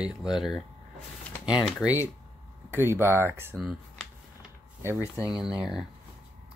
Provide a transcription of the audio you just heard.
Letter. And a great goodie box and everything in there.